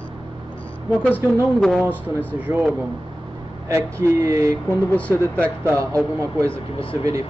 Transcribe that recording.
Uma coisa que eu não gosto nesse jogo é que quando você detecta alguma coisa que você